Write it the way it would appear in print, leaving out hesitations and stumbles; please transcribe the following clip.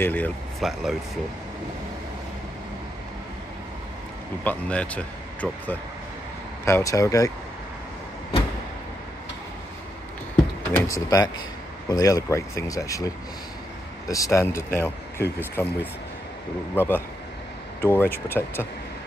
Nearly a flat load floor. Little button there to drop the power tailgate. And into the back, one of the other great things actually, the standard now Kugas come with a little rubber door edge protector.